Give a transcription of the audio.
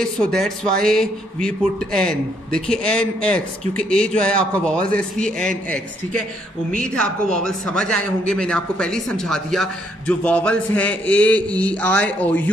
So that's why we put an. देखिए N x, क्योंकि ए जो है आपका वॉवल्स है इसलिए एन एक्स, ठीक है। उम्मीद है आपको वॉवल्स समझ आए होंगे, मैंने आपको पहले ही समझा दिया जो वॉवल्स हैं A E I O U।